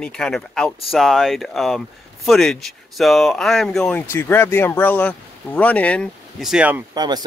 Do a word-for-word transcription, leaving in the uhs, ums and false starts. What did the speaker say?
Any kind of outside um, footage. So I'm going to grab the umbrella, run in. You see I'm by myself.